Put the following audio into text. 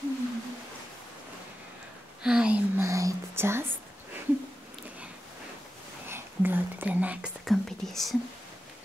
I might just go to the next competition.